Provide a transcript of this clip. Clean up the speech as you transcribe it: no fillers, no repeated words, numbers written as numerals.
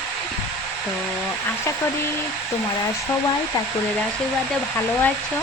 তো আশা করি তোমরা সবাই ঠাকুরের আশীর্বাদে ভালো আছো।